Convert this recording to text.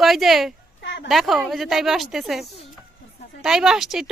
ওই যে দেখো, ওই যে তাইবা আসতেছে, তাইবা আসছে।